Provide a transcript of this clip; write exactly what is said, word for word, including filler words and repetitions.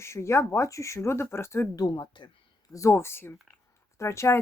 Що я бачу, що люди перестають думати. Зовсім. Втрачають.